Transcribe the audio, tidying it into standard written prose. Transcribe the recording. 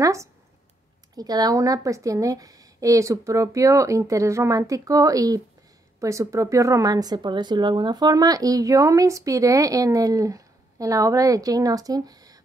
Y cada una pues tiene su propio interés romántico y pues su propio romance, por decirlo de alguna forma. Y yo me inspiré en la obra de Jane Austen.